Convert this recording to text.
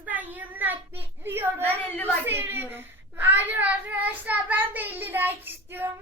Ben 20 like bekliyorum. Ben 50 like bekliyorum. Hayır arkadaşlar, ben de 50 like istiyorum.